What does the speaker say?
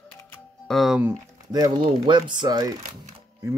They have a little website. You